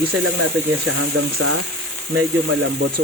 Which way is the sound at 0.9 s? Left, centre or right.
Right.